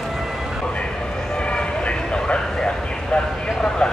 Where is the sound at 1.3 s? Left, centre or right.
Left.